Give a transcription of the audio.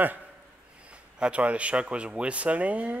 That's why the truck was whistling.